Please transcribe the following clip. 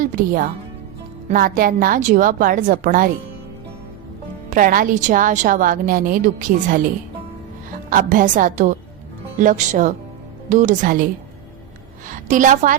प्रिया, नात्यांना जीवापाड जपणारी, प्रणालीच्या अशा वागण्याने दुःखी झाले. अभ्यासातून लक्ष दूर झाले. तिला फार.